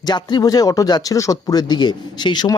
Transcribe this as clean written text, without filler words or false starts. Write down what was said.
যাত্রী বোঝাই অটো যাচ্ছিল সোদপুরের দিকে। সেই সময়।